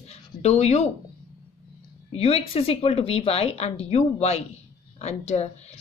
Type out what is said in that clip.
Dou u, ux is equal to vy and uy, and